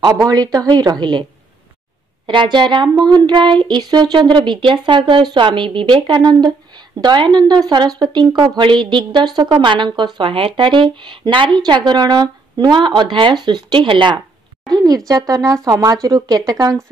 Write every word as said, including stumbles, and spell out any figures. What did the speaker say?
ଅବହେଳିତ ହୋଇ ରହିଲେ। ରାଜା ରାମମୋହନ ରାୟ, ଈଶ୍ୱରଚନ୍ଦ୍ର ବିଦ୍ୟାସାଗର, ସ୍ୱାମୀ ବିବେକାନନ୍ଦ, ଦୟାନନ୍ଦ ସରସ୍ୱତୀଙ୍କ ଭଳି ଦିଗ୍ଦର୍ଶକମାନଙ୍କ ସହାୟତାରେ ନାରୀ ଜାଗରଣ ନୂଆ ଅଧ୍ୟାୟ ସୃଷ୍ଟି ହେଲା। ନାରୀ ନିର୍ଯାତନା ସମାଜରୁ କେତେକାଂଶରେ।